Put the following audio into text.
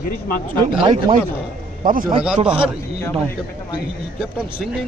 Mike, Mike, बाबा, mic थोड़ा He kept on singing.